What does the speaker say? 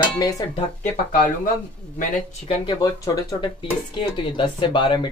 अब मैं इसे ढक के पका लूंगा। मैंने चिकन के बहुत छोटे छोटे पीस किए, तो ये 10 से 12 मिनट।